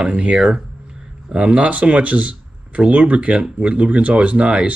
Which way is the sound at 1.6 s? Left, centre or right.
Right.